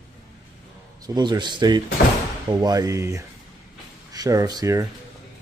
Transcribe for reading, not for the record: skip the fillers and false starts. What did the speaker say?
So those are state Hawaii sheriffs here.